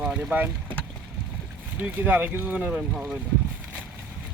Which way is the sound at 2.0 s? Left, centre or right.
Right.